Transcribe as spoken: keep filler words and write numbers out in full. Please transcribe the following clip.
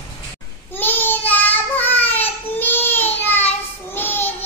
मेरा भारत मेरा।